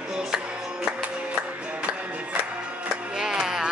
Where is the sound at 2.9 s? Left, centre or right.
Centre.